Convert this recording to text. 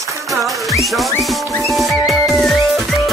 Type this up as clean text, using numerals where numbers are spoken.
Şaşkına.